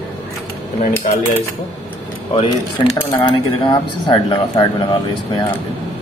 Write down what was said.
तो मैंने निकाल लिया इसको, और ये सेंटर में लगाने की जगह आप इसे साइड में लगा लो इसको यहाँ पे।